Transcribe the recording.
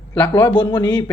หลักร้อยบนงวดนี้